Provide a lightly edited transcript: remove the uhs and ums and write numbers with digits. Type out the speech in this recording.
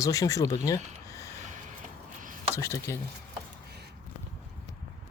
Z 8 śrubek, nie? Coś takiego.